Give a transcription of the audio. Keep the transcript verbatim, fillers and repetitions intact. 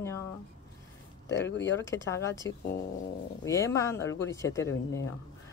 근데 얼굴이 이렇게 작아지고 얘만 얼굴이 제대로 있네요.